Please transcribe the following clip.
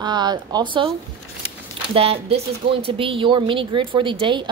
Also, that this is going to be your mini grid for the day.